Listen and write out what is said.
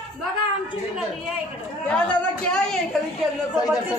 बघा, आमची भी गली है इकडं. क्या दादा, क्या है गली के अंदर? सब बच्चे.